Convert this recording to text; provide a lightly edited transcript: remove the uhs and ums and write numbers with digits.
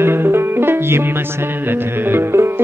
ይመሰልለት።